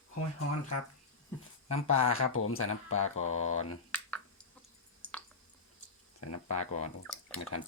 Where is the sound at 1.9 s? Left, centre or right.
Left.